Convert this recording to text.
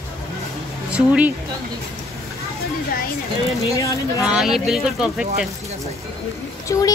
चूड़ी, हाँ ये बिल्कुल परफेक्ट है। चूड़ी।